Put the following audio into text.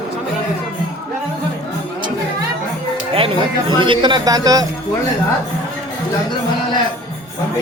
నువ్వు దాంతో. చూడలేదా? వీళ్ళందరూ మనలే.